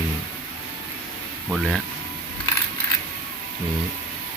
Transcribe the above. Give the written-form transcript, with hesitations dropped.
หมดแล้ว นี่